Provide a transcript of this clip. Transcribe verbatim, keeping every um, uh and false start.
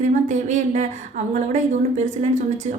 இதெல்லாம் தேவையே இல்லை, அவங்கள விட இது ஒன்றும் பெருசு இல்லைன்னு சொன்னுச்சு.